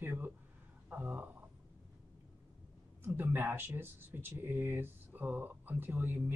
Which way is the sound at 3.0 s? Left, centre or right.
Right.